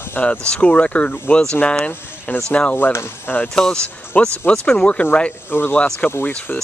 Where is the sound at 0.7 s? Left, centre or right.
Left.